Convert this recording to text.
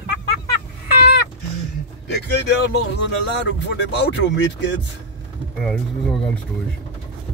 Der kriegt ja auch noch so eine Ladung von dem Auto mit jetzt. Ja, das ist aber ganz durch.